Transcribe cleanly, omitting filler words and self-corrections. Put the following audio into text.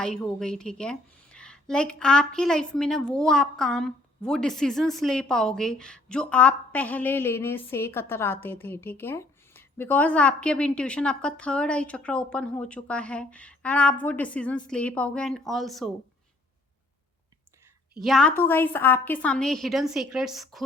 हो गई, ठीक है। लाइक आपकी लाइफ में ना वो आप काम, वो डिसीजंस ले पाओगे जो आप पहले लेने से कतराते थे, ठीक है। Because आपकी अब इंट्यूशन, आपका थर्ड आई चक्र ओपन हो चुका है एंड आप वो डिसीजंस ले पाओगे। एंड ऑल्सो या तो गाइस आपके सामने हिडन सीक्रेट्स।